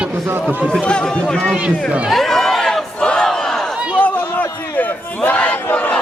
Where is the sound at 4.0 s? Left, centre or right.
Left.